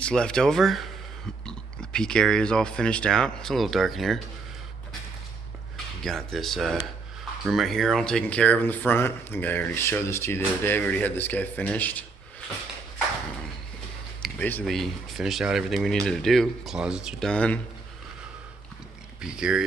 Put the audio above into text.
Left over. The peak area is all finished out. It's a little dark in here. Got this room right here all taken care of in the front. I think I already showed this to you the other day. We already had this guy finished. Basically finished out everything we needed to do. Closets are done. Peak area.